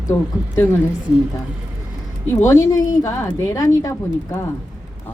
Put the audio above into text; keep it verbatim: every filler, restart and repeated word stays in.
또 급등을 했습니다. 이 원인 행위가 내란이다 보니까.